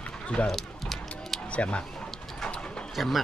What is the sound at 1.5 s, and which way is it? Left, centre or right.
Speech, left.